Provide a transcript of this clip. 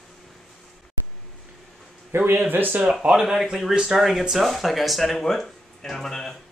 Here we have Vista automatically restarting itself like I said it would. And I'm going to